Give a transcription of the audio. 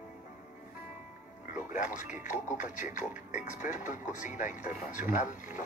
Logramos que Coco Pacheco, experto en cocina internacional, nos